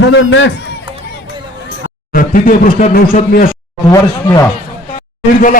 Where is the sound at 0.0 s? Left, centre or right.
Left.